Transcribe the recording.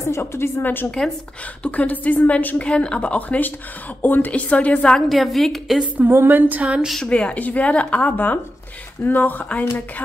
Nicht, ob du diesen Menschen kennst. Du könntest diesen Menschen kennen, aber auch nicht. Und ich soll dir sagen, der Weg ist momentan schwer. Ich werde aber noch eine Karte.